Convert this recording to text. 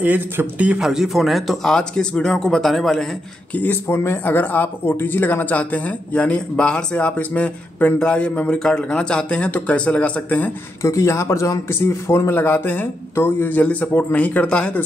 Edge 50 5G phone है। तो आज के इस वीडियो में आपको बताने वाले हैं कि इस फ़ोन में अगर आप OTG लगाना चाहते हैं, यानी बाहर से आप इसमें पेन ड्राइव या मेमोरी कार्ड लगाना चाहते हैं तो कैसे लगा सकते हैं, क्योंकि यहाँ पर जब हम किसी भी फ़ोन में लगाते हैं तो ये जल्दी सपोर्ट नहीं करता है। तो।